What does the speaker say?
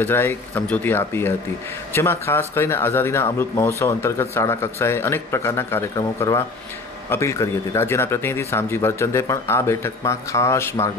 ગજરાએ સમજૂતી આપી હતી, જેમાં ખાસ કરીને આઝાદીના અમૃત મહોત્સવ અંતર્ગત શાળા કક્ષાએ અનેક પ્રકારના કાર્યક્રમો કરવા અપીલ કરી હતી. રાજ્યના પ્રતિનિધિ શામજી વરચંદે પણ આ બેઠકમાં ખાસ માર્ગદર્શન.